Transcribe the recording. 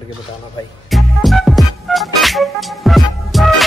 करके बताना भाई।